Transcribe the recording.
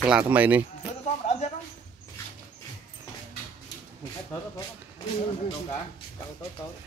សាលាថ្មីនេះ។